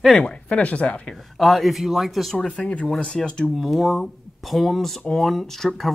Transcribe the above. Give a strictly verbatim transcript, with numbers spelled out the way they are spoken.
Anyway, finish us out here. Uh, if you like this sort of thing, if you want to see us do more poems on strip cover.